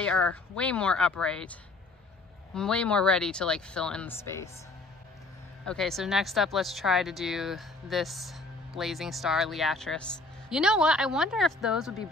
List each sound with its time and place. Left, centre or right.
0.0 s speech: centre
5.7 s speech: centre